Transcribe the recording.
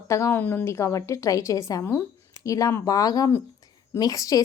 కొత్తగా ఉండుంది కాబట్టి ట్రై చేసాము. ఇలా బాగా మిక్స్ చేసి.